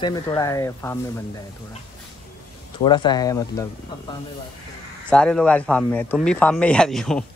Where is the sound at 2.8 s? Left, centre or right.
Centre.